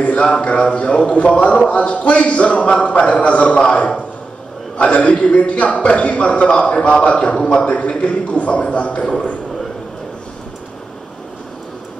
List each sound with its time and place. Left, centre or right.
0.0 s speech: left
0.4 s speech: left
4.7 s a man's voice: left
7.5 s speech: left